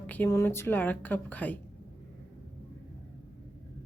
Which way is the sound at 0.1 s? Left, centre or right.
Centre.